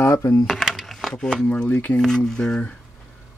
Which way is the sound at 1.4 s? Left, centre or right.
Left.